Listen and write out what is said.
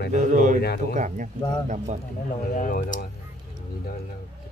Rồi, thông cảm nhá. Vâng. Đang bận. Nó lồi ra. Lồi ra. Nhìn nó.